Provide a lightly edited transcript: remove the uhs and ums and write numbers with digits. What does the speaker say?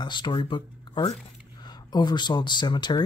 Storybook art. Oversold Cemetery.